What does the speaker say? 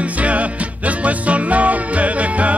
Después solo me dejaron.